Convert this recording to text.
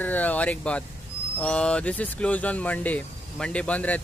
और एक बात, this is closed on Monday, Monday बंद रहता।